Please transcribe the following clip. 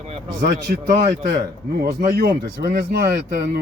Зачитайте, ну, ознайомтесь, ви не знаєте, ну.